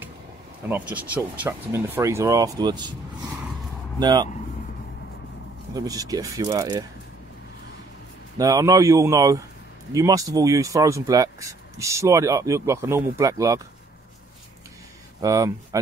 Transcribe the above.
And I've just sort of chucked them in the freezer afterwards. Now, let me just get a few out here. Now, I know you all know, you must have all used frozen blacks. You slide it up the hook like a normal black lug. And